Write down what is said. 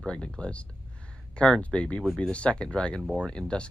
Pregnant List. Karn's baby would be the second dragonborn in